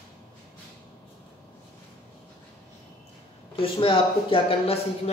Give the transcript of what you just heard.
तो इसमें आपको क्या करना सीखना।